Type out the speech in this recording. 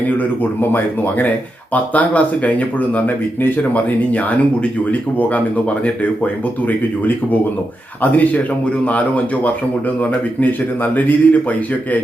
അങ്ങനെയുള്ളൊരു കുടുംബമായിരുന്നു. അങ്ങനെ 10ാം ക്ലാസ് കഴിഞ്ഞപ്പോഴും തന്നെ വിഘ്നേശ്വരൻ പറഞ്ഞ് ഇനി ഞാനും കൂടി ജോലിക്ക് പോകാമെന്ന് പറഞ്ഞിട്ട് കോയമ്പത്തൂരേക്ക് ജോലിക്ക് പോകുന്നു. അതിനുശേഷം ഒരു 4-5 വർഷം കൊണ്ട് എന്ന് പറഞ്ഞാൽ വിഘ്നേശ്വരൻ നല്ല രീതിയിൽ പൈസയൊക്കെ.